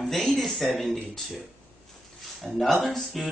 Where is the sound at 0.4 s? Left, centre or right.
Centre.